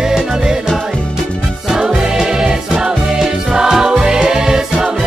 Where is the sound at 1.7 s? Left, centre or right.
Right.